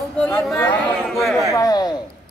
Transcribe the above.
Guyur bae. Guyur bae.